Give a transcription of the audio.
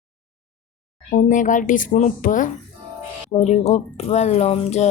1.25 teaspoon ഉപ്പ്, ഒരു cup വെള്ളം.